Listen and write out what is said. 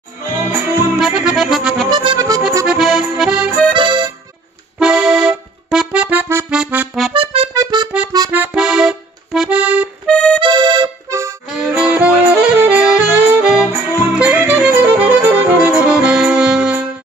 Confundido.